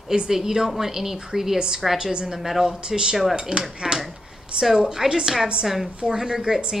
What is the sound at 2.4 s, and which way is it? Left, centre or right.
Speech, centre.